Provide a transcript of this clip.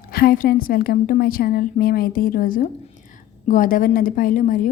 Hi friends, welcome to my channel. మేమైతే ఈరోజు గోదావరి నదిపాయలు మరియు